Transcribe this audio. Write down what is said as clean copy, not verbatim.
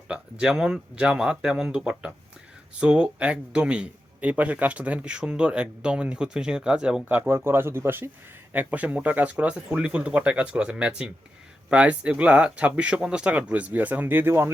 যেমন জামা তেমন দুপাট্টা। সো একদমই এই পাশের কাজটা দেখেন কি সুন্দর, একদম নিখুঁত ফিনিশিং এর কাজ এবং কাটওয়ার্ক করা আছে দুই পাশে, এক পাশে মোটা কাজ করা আছে, ফুললি ফুল দুপাট্টায় কাজ করা আছে, ম্যাচিং। প্রাইস এগুলা 2650 টাকার ড্রেস বিয়ার্স। এখন দিয়ে দিব।